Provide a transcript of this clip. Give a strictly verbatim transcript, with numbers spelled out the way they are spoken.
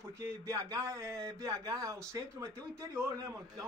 Porque B H é B H é o centro, mas tem o interior, né, mano? Que dá